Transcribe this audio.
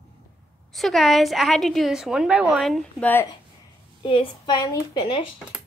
So guys, I had to do this one by one, but it is finally finished.